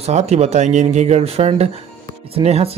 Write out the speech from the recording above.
साथ ही बताएंगे इनकी गर्लफ्रेंड स्नेहा।